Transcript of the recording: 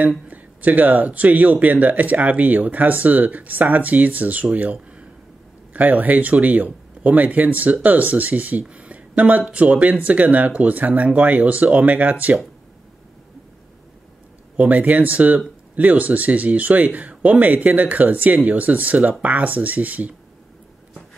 这个最右边的 HRV 油，它是沙棘紫苏油，还有黑醋栗油，我每天吃20 cc。那么左边这个呢，苦茶南瓜油是 Omega 9，我每天吃60 cc，所以我每天的可见油是吃了80 cc。